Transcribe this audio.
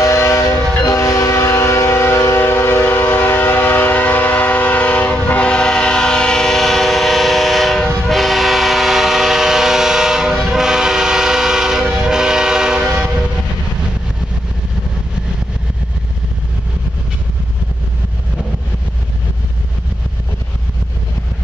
(no speech)